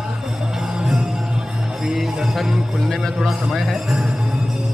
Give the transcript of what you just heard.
अभी दर्शन खुलने में थोड़ा समय है।